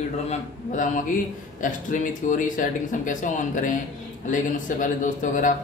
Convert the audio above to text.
Video में बताऊंगा कि extreme theory settings हम कैसे ऑन करें। लेकिन उससे पहले दोस्तों, अगर आप